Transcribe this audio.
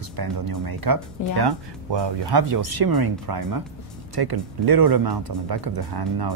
Spend on your makeup. Yeah. Well, you have your shimmering primer. Take a little amount on the back of the hand. Now.